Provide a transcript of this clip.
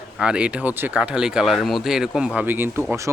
আর এটা হচ্ছে কাঠালি কালারের মধ্যে। এরকমভাবে কিন্তু অসংখ্য।